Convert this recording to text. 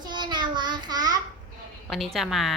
ชื่อนาวาครับ วันนี้จะมา